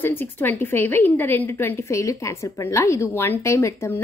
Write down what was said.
625 இந்த ரெண்டு 25லையும் கேன்சல் பண்ணலாம். இது ஒன் டைம் எடுத்தோம்னா.